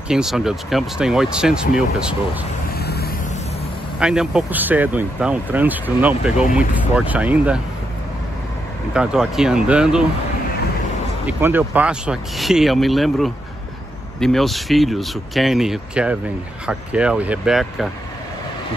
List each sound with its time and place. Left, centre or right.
0.1 s speech: centre
2.8 s vehicle: left
4.0 s speech: centre
8.9 s speech: centre
11.2 s speech: centre